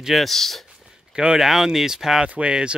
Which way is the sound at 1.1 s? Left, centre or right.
Centre.